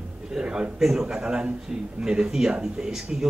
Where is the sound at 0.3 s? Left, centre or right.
Centre.